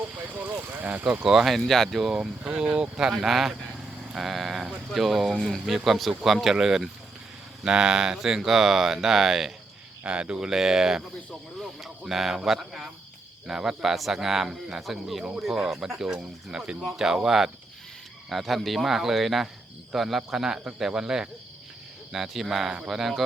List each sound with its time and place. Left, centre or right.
0.0 s speech: right
1.2 s speech: centre
1.5 s speech: centre
2.4 s speech: right
3.1 s speech: centre
5.3 s speech: centre
5.6 s speech: centre
10.1 s speech: right
18.3 s speech: centre